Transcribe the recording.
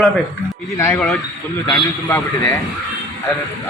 ಬೀದಿ ನಾಯಿಗಳು ಫುಲ್ಲು ದಾಂಡೇಲಿ ತುಂಬ ಆಗ್ಬಿಟ್ಟಿದೆ. ಅದನ್ನು.